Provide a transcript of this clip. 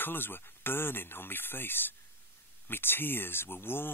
Colours were burning on me face. Me tears were warm.